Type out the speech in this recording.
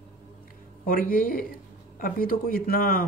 और ये अभी तो कोई इतना